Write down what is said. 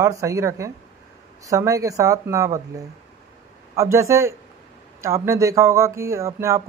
सही रखें, समय के साथ ना बदलें। अब जैसे आपने देखा होगा कि अपने आप को।